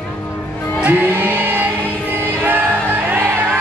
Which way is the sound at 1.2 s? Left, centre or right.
Right.